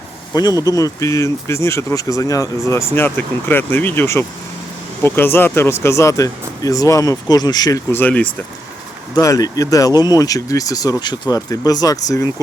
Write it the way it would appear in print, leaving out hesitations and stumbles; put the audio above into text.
По ньому, думаю, пізніше трошки засняти конкретне відео, щоб показати, розказати і з вами в кожну щельку залізти. Далі іде ломончик 244, без акції він.